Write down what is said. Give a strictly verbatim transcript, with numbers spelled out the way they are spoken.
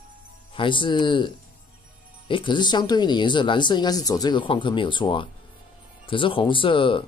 还是，哎，可是相对应的颜色，蓝色应该是走这个矿坑没有错啊。可是红色。